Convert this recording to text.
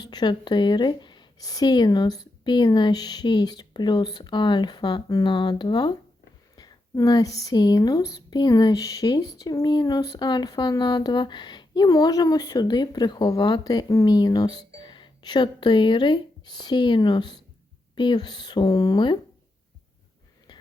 4 синус пі на 6 плюс альфа на 2 на синус пі на 6 мінус альфа на 2. І можемо сюди приховати мінус 4 синус півсуми.